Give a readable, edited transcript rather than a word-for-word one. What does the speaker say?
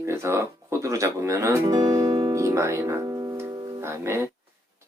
그래서 코드로 잡으면은 E 마이너, 그 다음에.